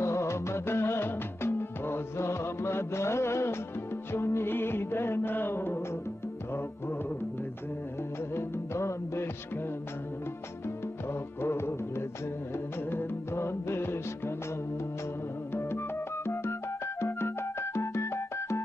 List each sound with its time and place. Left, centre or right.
0.0 s music: left
8.4 s music: left
11.4 s music: left
12.9 s music: left
16.3 s music: left